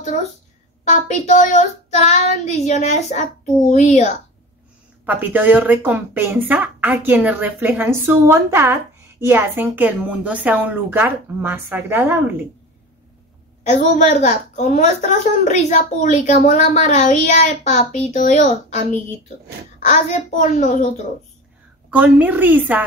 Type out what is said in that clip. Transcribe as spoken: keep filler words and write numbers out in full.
Otros, Papito Dios trae bendiciones a tu vida. Papito Dios recompensa a quienes reflejan su bondad y hacen que el mundo sea un lugar más agradable. Eso es verdad. Con nuestra sonrisa publicamos la maravilla de Papito Dios, amiguitos. Hace por nosotros. Con mi risa.